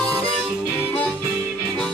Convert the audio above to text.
(no speech)